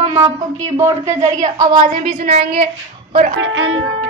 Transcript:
हम आपको कीबोर्ड के जरिए आवाज़ें भी सुनाएंगे और।